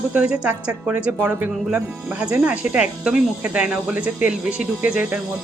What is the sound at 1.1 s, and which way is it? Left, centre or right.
Speech, right.